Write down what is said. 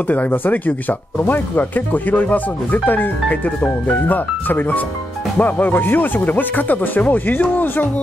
ってなりますよね、救急車。このマイクが結構拾いますんで、絶対に入ってると思うんで、今喋りました。まあ、これ非常食でもし買ったとしても、非常食。